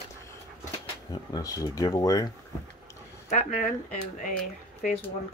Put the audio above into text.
Yep, this is a giveaway. Batman and a Phase 1.